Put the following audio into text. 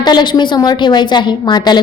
माता लक्ष्मी समोर ठेवायचं आहे. माता.